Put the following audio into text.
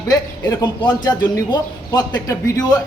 এরকম 50 জন নিব। প্রত্যেকটা ভিডিও।